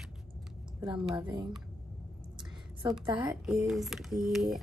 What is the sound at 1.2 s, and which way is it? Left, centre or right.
Speech, right.